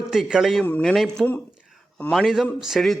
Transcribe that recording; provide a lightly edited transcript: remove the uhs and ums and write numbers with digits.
களையும் நினைப்பும் மனிதம் செழித்து.